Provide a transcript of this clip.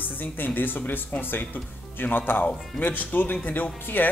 Precisa entender sobre esse conceito de nota-alvo. Primeiro de tudo, entender o que é